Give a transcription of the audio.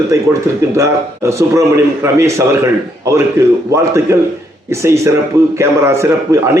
கொடுத்திருக்கின்றார் சுப்பிரமணியம் ரமேஷ் அவர்கள். அவருக்கு வாழ்த்துக்கள். இசை சிறப்பு, கேமரா சிறப்பு.